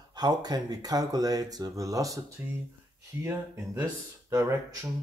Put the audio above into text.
How can we calculate the velocity here in this direction?